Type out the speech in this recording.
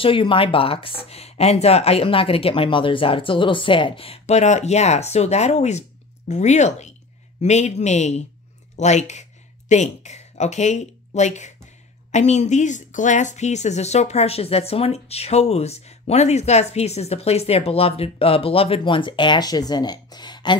Show you my box, and I am not going to get my mother's out. It's a little sad, but yeah, so that always really made me like think, okay? Like, I mean, these glass pieces are so precious that someone chose one of these glass pieces to place their beloved one's ashes in it. And